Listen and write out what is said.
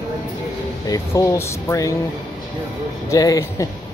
A full spring day.